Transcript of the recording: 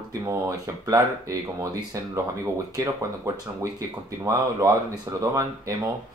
Último ejemplar, como dicen los amigos whiskeros, cuando encuentran un whisky descontinuado, lo abren y se lo toman, hemos